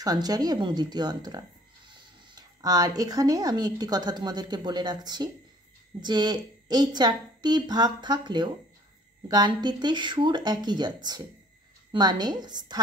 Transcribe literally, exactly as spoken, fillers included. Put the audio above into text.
সঞ্চারী এবং দ্বিতীয় অন্তরা। আর এখানে আমি একটি কথা তোমাদেরকে বলে রাখছি যে এই চারটি ভাগ থাকলেও গানটিতে সুর একই যাচ্ছে, মানে।